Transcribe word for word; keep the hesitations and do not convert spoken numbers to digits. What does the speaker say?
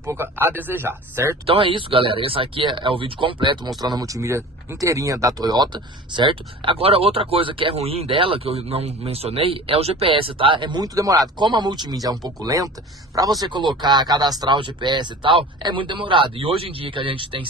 Pouco a desejar, certo? Então é isso, galera. Esse aqui é, é o vídeo completo mostrando a multimídia inteirinha da Toyota, certo? Agora, outra coisa que é ruim dela, que eu não mencionei, é o G P S, tá? É muito demorado. Como a multimídia é um pouco lenta, pra você colocar, cadastrar o G P S e tal, é muito demorado. E hoje em dia que a gente tem